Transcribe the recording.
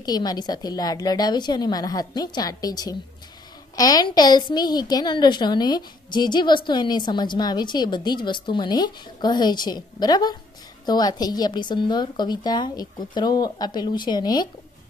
કે એ મારી સાથે લાડ લડાવે છે અને મારા હાથને ચાટે છે. And tells me he can understand. અને જે જે વસ્તુ એને સમજમાં આવે છે એ બધી જ વસ્તુ મને કહે છે, બરાબર? તો આ થઈ ગઈ આપણી સુંદર કવિતા. એક કૂતરો આપેલું છે અને એક